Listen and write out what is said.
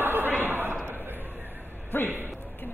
Free. Free.